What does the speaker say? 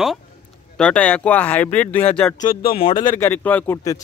Toyota aqua hybrid 2014 মডেলের গাড়ি ক্রয় করতে।